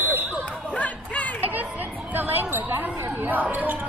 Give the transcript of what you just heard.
I guess it's the language. I don't care if you yell.